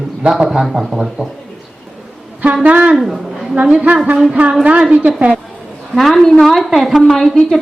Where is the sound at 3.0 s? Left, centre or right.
Centre.